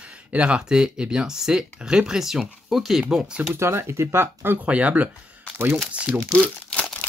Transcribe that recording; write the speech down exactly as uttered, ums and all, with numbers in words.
Et la rareté, eh bien, c'est Répression. Ok, bon, ce booster-là n'était pas incroyable. Voyons si l'on peut